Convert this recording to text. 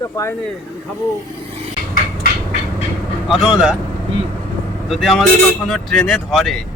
পাইনি, আমি খাবো। অতনুদা, যদি আমাদের কখনো ট্রেনে ধরে।